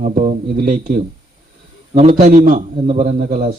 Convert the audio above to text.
അപ്പോൾ ഇതിലേക്ക് നമ്മൾ തനിമ എന്ന് പറയുന്ന.